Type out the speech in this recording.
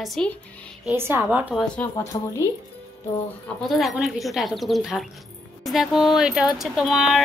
আসি, এসে আবার তোমার সঙ্গে কথা বলি। তো আপাতত এখন এই ভিডিওটা এতটুকুন থাক। দেখো এটা হচ্ছে তোমার।